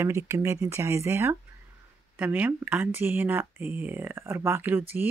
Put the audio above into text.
تعملي الكمية اللي انت عايزاها. تمام. عندي هنا 4 كيلو دقيق.